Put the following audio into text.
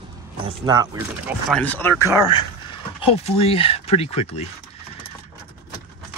And if not, we're gonna go find this other car, hopefully pretty quickly.